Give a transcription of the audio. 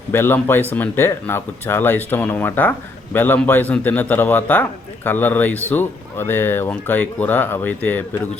బెల్లం పాయసం అంటే నాకు చాలా ఇష్టం అన్నమాట. బెల్లం పాయసం తిన్న తర్వాత కలర్ రైసు, అదే వంకాయ కూర, అవైతే పెరుగు.